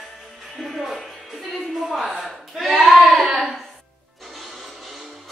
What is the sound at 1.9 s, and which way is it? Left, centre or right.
Speech, centre.